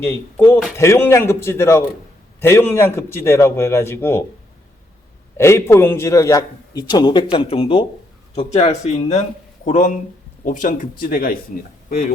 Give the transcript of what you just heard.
게 있고, 대용량 급지대라고 해가지고 A4 용지를 약 2,500장 정도 적재할 수 있는 그런 옵션 급지대가 있습니다.